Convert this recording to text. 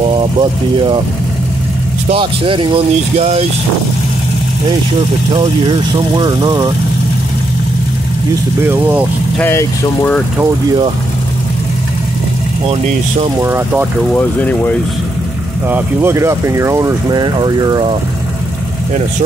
But the stock setting on these guys, I ain't sure if it tells you here somewhere or not. Used to be a little tag somewhere it told you on these somewhere. I thought there was anyways. If you look it up in your owner's man or your in a